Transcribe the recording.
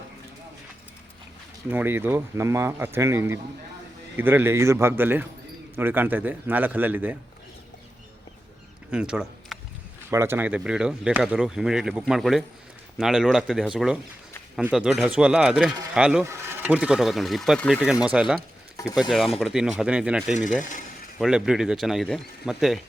ನೋಡಿ, ಇದು ನಮ್ಮ ಅಥಣಿ ಇದರಲ್ಲಿ, ಇದ್ರ ಭಾಗದಲ್ಲಿ ನೋಡಿ ಕಾಣ್ತಾ ಇದೆ. ನಾಲ್ಕು ಹಲ್ಲಲ್ಲಿದೆ. ಚೋಳ ಭಾಳ ಚೆನ್ನಾಗಿದೆ ಬ್ರೀಡು. ಬೇಕಾದರೂ ಇಮಿಡಿಯೇಟ್ಲಿ ಬುಕ್ ಮಾಡ್ಕೊಳ್ಳಿ. ನಾಳೆ ಲೋಡ್ ಆಗ್ತಿದೆ ಹಸುಗಳು. ಅಂಥ ದೊಡ್ಡ ಹಸು ಅಲ್ಲ, ಆದರೆ ಹಾಲು ಪೂರ್ತಿ ಕೊಟ್ಟೋಗುತ್ತೆ ನೋಡಿ. 20 ಲೀಟ್ರಿಗೆ ಮೋಸ ಇಲ್ಲ, 22 ಆರಾಮ ಕೊಡುತ್ತೆ. ಇನ್ನು 15 ದಿನ ಟೈಮ್ ಇದೆ. ಒಳ್ಳೆ ಬ್ರೀಡ್ ಇದೆ, ಚೆನ್ನಾಗಿದೆ. ಮತ್ತು.